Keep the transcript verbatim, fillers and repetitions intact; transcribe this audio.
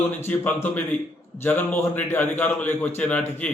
నుంచి పంతొమ్మిది జగన్మోహన్ రెడ్డి అధికారంలోకి వచ్చే నాటికి.